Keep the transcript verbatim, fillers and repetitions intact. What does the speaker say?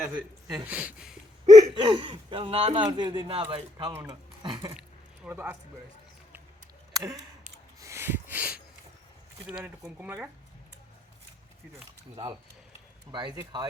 আছে। না না না ভাই খামো না। ওরা তো আসতে পারে, কিছু জানি একটু কম কম লাগে না কিছু। জাল। ভাই যে খাওয়াই।